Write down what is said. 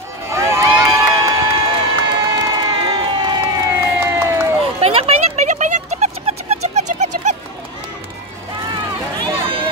Banyak, banyak, banyak, banyak. Cepat, cepat, cepat, cepat, cepat, cepat.